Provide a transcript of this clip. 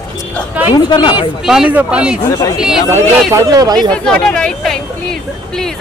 Zoom करना भाई, पानी दो, पानी। Please, please, this is not a right time. Please, please.